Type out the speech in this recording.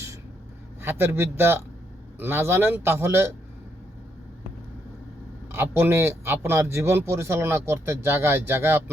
হাতের বিদ্যা না জানেন, তাহলে আপনি আপনার জীবন পরিচালনা করতে জায়গায় জায়গায়।